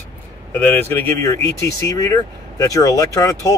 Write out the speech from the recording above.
And then it's going to give you your ETC reader. That's your electronic toll.